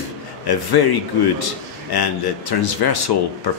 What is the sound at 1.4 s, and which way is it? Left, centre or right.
A man's voice, left.